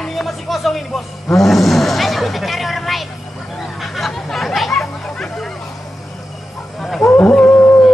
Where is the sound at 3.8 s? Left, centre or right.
Centre.